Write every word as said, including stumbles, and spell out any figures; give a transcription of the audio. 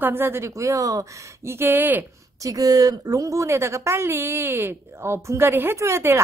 감사드리고요. 이게 지금 롱분에다가 빨리 어, 분갈이 해줘야 될.